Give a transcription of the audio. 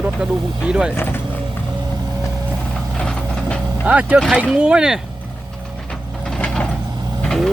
รถกระดูบุงกีด้วย เจอไข่งูไหมเนี่ย โอ้